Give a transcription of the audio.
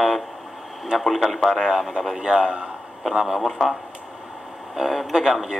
Μια πολύ καλή παρέα με τα παιδιά, περνάμε όμορφα. Δεν κάνουμε και